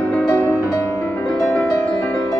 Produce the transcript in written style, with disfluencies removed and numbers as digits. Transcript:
(no speech)